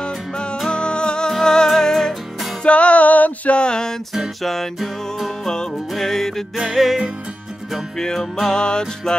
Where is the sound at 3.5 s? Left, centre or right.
Left.